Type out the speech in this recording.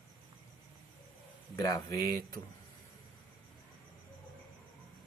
Graveto.